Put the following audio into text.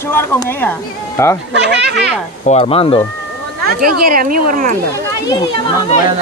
Sugar con ella. ¿Ah? O Armando. ¿A quién quiere? ¿A mí o Armando?